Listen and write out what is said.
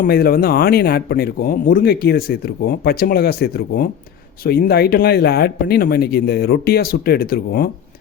நம்ம இதில் வந்து ஆனியன் ஆட் பண்ணியிருக்கோம், முருங்கைக்கீரை சேர்த்துருக்கோம், பச்சை மிளகாய் சேர்த்துருக்கோம். ஸோ இந்த ஐட்டம்லாம் இதில் ஆட் பண்ணி நம்ம இன்றைக்கி இந்த ரொட்டியாக சுட்டு எடுத்திருக்கோம்.